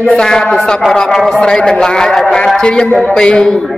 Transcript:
សាធុសប្បុរសប្រុសស្រីទាំងឡាយឲ្យបានជ្រាបអំពី។